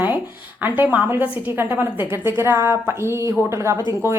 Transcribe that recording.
అంటే మామూలుగా సిటీ కంటే మనకు దగ్గర దగ్గర ఈ హోటల్ కాబట్టి ఇంకో.